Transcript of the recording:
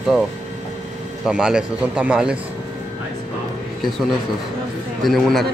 Todo. Tamales, esos son tamales. ¿Qué son esos? Tienen una.